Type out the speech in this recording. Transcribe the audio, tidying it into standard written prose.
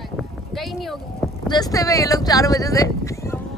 गई नहीं होगी। रास्ते में ये लोग 4 बजे से।